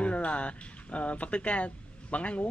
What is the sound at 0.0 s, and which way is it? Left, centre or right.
Speech, left.